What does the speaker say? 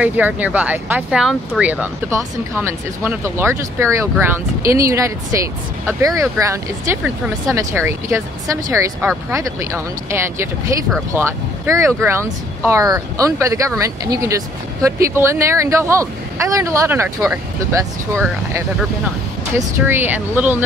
Graveyard nearby. I found three of them. The Boston Commons is one of the largest burial grounds in the United States. A burial ground is different from a cemetery because cemeteries are privately owned and you have to pay for a plot. Burial grounds are owned by the government and you can just put people in there and go home. I learned a lot on our tour. The best tour I have ever been on. History and little